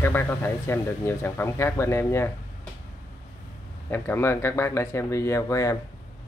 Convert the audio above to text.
Các bác có thể xem được nhiều sản phẩm khác bên em nha. Em cảm ơn các bác đã xem video của em.